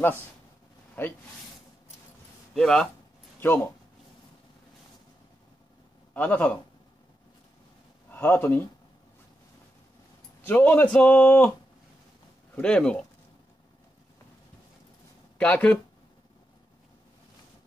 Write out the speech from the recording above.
ます。はい。では、今日もあなたのハートに情熱のフレームをガクッ。